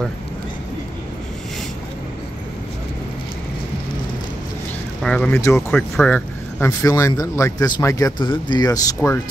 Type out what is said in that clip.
All right, let me do a quick prayer. I'm feeling like this might get the squirt.